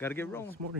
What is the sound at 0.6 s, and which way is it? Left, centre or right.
Speech, right.